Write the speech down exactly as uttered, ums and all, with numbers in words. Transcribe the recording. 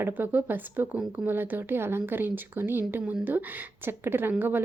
గడపకు పసుపు కుంకుమలతోటి అలంకరించుకొని ఇంటి ముందు చక్కటి రంగవల్లి.